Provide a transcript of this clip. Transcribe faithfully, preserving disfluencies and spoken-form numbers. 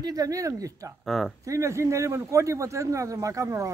ಜಮೀನು ನಮ್ಗೆ ಇಷ್ಟ. ಹಾಂ. ಸೀಮೆ ಸೀಮೆಯಲ್ಲಿ ಒಂದು ಕೋಟಿ ಬರ್ತದೆ, ಅದ್ರ ಮಕ ನೋಡೋಣ.